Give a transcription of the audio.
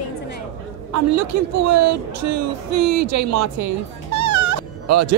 I'm looking forward to see J Martins. J.